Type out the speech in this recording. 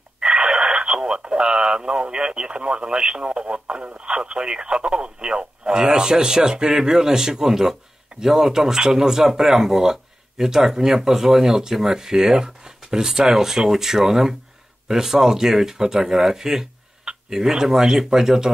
Вот. Ну, я, если можно, начну вот со своих садовых дел. Я сейчас перебью на секунду. Дело в том, что нужна преамбула. Итак, мне позвонил Тимофеев, представился ученым, прислал 9 фотографий, и, видимо, о них пойдет.